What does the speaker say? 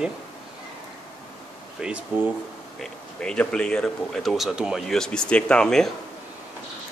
Facebook, media player, e ta usa tuma USB stick tambe.